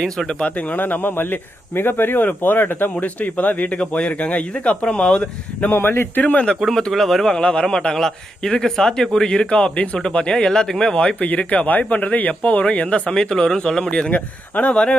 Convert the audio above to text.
அப்படின்னு சொல்லிட்டு பார்த்தீங்கன்னா நம்ம மல்லி மிகப்பெரிய ஒரு போராட்டத்தை முடிச்சுட்டு இப்போதான் வீட்டுக்கு போயிருக்காங்க. இதுக்கப்புறமாவது நம்ம மல்லி திரும்ப இந்த குடும்பத்துக்குள்ள வருவாங்களா வரமாட்டாங்களா, இதுக்கு சாத்தியக்கூறு இருக்கா அப்படின்னு சொல்லிட்டு பார்த்தீங்கன்னா எல்லாத்துக்குமே வாய்ப்பு இருக்கு. வாய்ப்புன்றது எப்போ வரும் எந்த சமயத்தில் வரும்னு சொல்ல முடியாதுங்க. ஆனால் வர